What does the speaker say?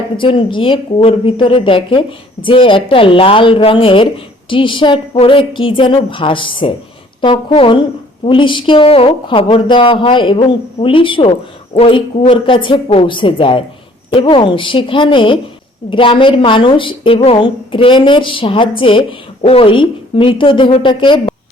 একজন গিয়ে কুয়োর ভিতরে দেখে যে একটা লাল রঙের টি শার্ট পরে কি যেন ভাসছে। তখন পুলিশকেও খবর দেওয়া হয় এবং পুলিশও ওই কুয়োর কাছে পৌঁছে যায় এবং সেখানে গ্রামের মানুষ এবং ক্রেনের সাহায্যে ওই মৃতদেহটাকে।